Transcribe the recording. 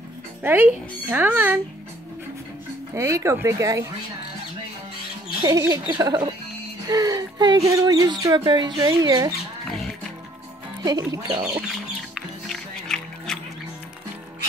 Ready? Come on. There you go, big guy. There you go. I got all your strawberries right here. There you go.